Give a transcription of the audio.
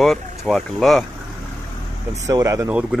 Tbarek Allah. Nessawar ɛad annahu deg.